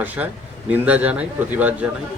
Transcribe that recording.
ভাষায় নিন্দা জানাই, প্রতিবাদ জানাই।